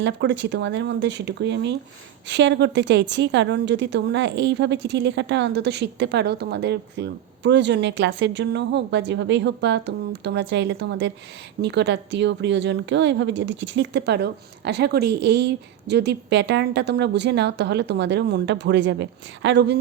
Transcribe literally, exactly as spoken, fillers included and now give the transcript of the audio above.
লাভ করেছি তোমাদের মধ্যে, সেটুকুই আমি শেয়ার করতে চাইছি। কারণ যদি তোমরা এইভাবে চিঠি লেখাটা অন্তত শিখতে পারো তোমাদের প্রয়োজনে, ক্লাসের জন্য হোক বা যেভাবেই হোক, বা তোমরা চাইলে তোমাদের নিকট আত্মীয় প্রিয়জনকেও এভাবে যদি চিঠি লিখতে পারো, আশা করি এই যদি প্যাটার্নটা তোমরা বুঝে নাও তাহলে তোমাদেরও মনটা ভরে যাবে। আর রবীন্দ্র।